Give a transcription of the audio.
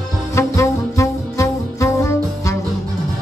(no speech)